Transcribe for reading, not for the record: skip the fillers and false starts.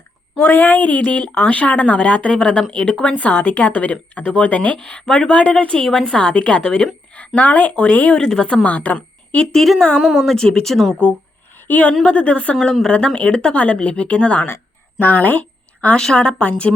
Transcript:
മുറയായ രീതിയിൽ ആഷാഢ നവരാത്രി വ്രതം എടുക്കുവാൻ സാധിക്കാത്തവരും അതുപോലെ തന്നെ വഴിപാടുകൾ ചെയ്യുവാൻ സാധിക്കാത്തവരും നാളെ ഒരേ ഒരു ദിവസം മാത്രം ഈ തിരുനാമം ഒന്ന് ജപിച്ചു നോക്കൂ. ഈ 9 ദിവസങ്ങളും വ്രതം എടുത്ത ഫലം ലഭിക്കുന്നതാണ്. നാളെ ആഷാഢ പഞ്ചമി.